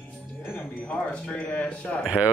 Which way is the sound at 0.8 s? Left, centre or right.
Left.